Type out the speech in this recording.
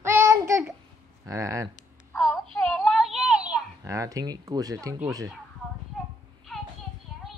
我要这个。来来按。猴子捞月亮。啊，听故事，听故事。小猴子看见井里。